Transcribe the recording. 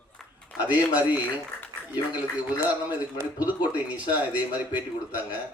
அதே மாதிரி இவங்களுக்கு உதாரணமாக இதுக்கு முன்னாடி புதுக்கோட்டை நிஷா இதே மாதிரி பேட்டி கொடுத்தாங்க.